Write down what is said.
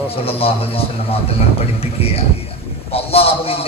സ്വല്ലല്ലാഹു അലൈഹി വസല്ലം തങ്ങൾ പഠിപ്പിക്കുകയാണ്. അള്ളാഹുവിന്റെ